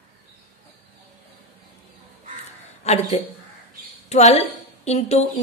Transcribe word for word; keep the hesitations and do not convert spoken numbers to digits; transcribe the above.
அடுத்து twelve into.